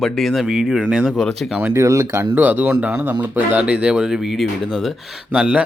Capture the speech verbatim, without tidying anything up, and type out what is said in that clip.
Bud ചെയ്യുന്ന video ഇടണേന്ന് കുറച്ച് കമൻറ്റുകളിൽ കണ്ടു. അതുകൊണ്ടാണ് നമ്മളിപ്പോൾ ഇതാണ്ട് ഇതേപോലെ ഒരു വീഡിയോ ഇടുന്നത്. നല്ല.